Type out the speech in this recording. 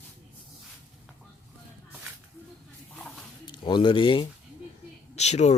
오늘이 7월.